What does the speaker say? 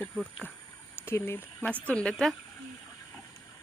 ಬುಡ್ಕ ಕಿನ್ನಿಲ್ ಮಸ್ತ್ ಉಂಡತ.